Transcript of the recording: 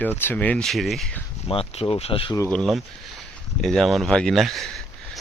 এটা হচ্ছে মেন সিঁড়ি, মাত্র ওঠা শুরু করলাম। এই যে আমার ভাগিনা।